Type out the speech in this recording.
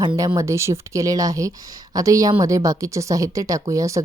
भांड्यामध्ये शिफ्ट केलेलं आहे. आता यामध्ये बाकीचे साहित्य टाकूया.